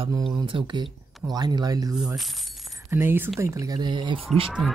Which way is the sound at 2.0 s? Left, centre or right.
Centre.